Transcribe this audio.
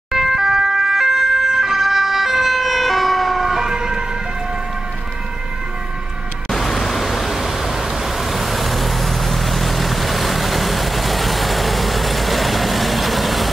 (no speech)